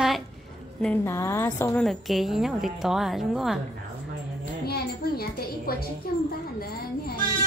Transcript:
Nên nó sau nó được kê nhau thì to à chúng có à. Nghe nó phương nhà thì ít qua chiếc chân ba nữa.